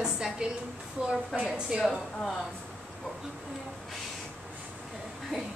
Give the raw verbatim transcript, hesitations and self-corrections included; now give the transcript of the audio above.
The second floor plan too. Okay, so, um, what the heck? Okay.